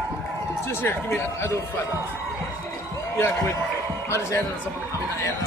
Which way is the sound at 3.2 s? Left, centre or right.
Left.